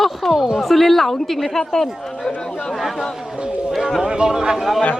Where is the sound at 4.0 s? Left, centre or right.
Centre.